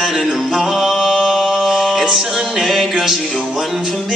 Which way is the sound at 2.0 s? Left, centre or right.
Centre.